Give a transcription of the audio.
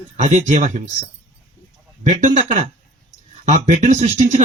అదే జీవహింస. బిడ్డ ఉంది అక్కడ, ఆ బిడ్డను సృష్టించిన.